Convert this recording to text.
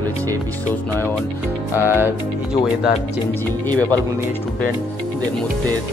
চলেছে, বিশ্ব উষ্ণায়ন, এই যে ওয়েদার চেঞ্জিং, এই ব্যাপারগুলো নিয়ে স্টুডেন্টদের মধ্যে।